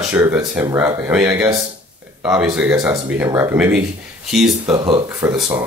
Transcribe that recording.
Sure if that's him rapping. I mean, I guess, obviously, I guess it has to be him rapping. Maybe he's the hook for the song.